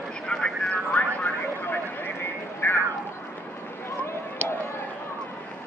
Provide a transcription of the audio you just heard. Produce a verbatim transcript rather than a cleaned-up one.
Stepping down, right ready, coming to see me now.